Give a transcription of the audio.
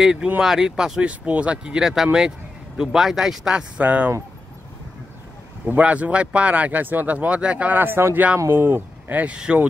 Do marido para sua esposa aqui diretamente do bairro da Estação. O Brasil vai parar, que vai ser uma das maiores declarações de amor. É show.